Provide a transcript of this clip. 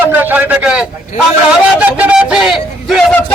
সামনের সারি থেকে আমরা আবার দেখতে পেয়েছি 2000।